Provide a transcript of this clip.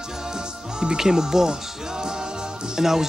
He became a boss, and I was